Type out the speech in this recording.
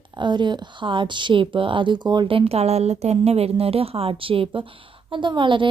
ഒരു heart shape, അത് golden കളറിൽ തന്നെ വരുന്നൊരു ഹാർട്ട് ഷേപ്പ്, അതും വളരെ.